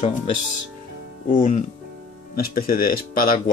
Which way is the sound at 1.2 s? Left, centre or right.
Left.